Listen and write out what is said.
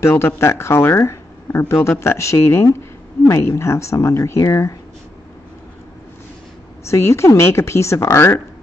Build up that color or build up that shading. You might even have some under here. So you can make a piece of art.